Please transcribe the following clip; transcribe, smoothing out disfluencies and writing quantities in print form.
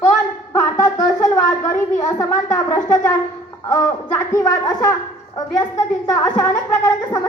पण भारतात दहशतवाद, गरिबी, असमानता, भ्रष्टाचार, जातीवाद अशा व्यसनाधीनता अशा अनेक प्रकारच्या समस्या.